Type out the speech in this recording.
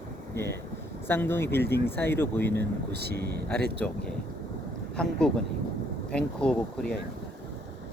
예, 쌍둥이 빌딩 사이로 보이는 곳이 아래쪽에 한국은행 뱅크 오브 코리아입니다.